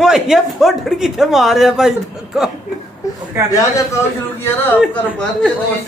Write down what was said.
بھائی، یہ پاؤڈر کتھے مار رہا بھائی، دیکھو۔ یار، جب کام شروع کیا نا، کاروبار کیا تو۔